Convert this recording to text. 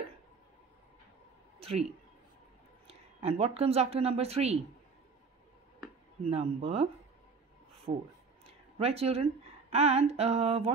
3. And what comes after number 3? Number 4. Right, children? And what